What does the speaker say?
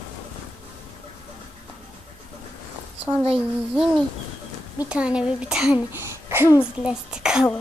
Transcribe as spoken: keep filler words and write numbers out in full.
Sonra yine bir tane ve bir tane kırmızı lastik alalım.